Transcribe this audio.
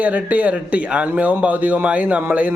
ഇരട്ടി ഇരട്ടി ആത്മീയവും ഭൗതികവുമായി നമ്മളെയും.